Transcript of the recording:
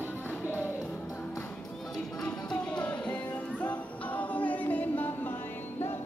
I throw my hands up, I've already made my mind up.